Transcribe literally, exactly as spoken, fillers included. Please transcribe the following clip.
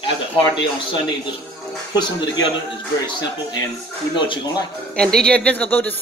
After a hard day on Sunday, just put something together. It's very simple, and we know what you're gonna like. And D J Vince gonna go to.